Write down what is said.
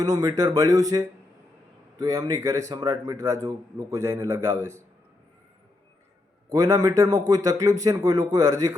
કોઈનું મીટર બળ્યું છે તો એમની ઘરે સમ્રાટ મીટર આ જો લોકો જઈને લગાવે છે. કોઈના મીટરમાં કોઈ તકલીફ છે ને કોઈ લોકોએ અરજી.